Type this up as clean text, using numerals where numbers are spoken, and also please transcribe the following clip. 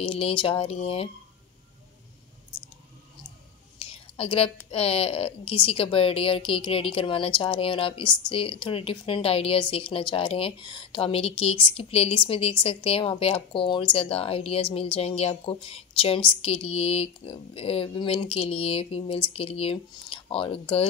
बेलें जा रही हैं। अगर आप किसी का बर्थडे और केक रेडी करवाना चाह रहे हैं और आप इससे थोड़े डिफरेंट आइडियाज़ देखना चाह रहे हैं तो आप मेरी केक्स की प्लेलिस्ट में देख सकते हैं। वहाँ पे आपको और ज़्यादा आइडियाज़ मिल जाएंगे, आपको जेंट्स के लिए, वुमेन के लिए, फीमेल्स के लिए और गर्ल्स।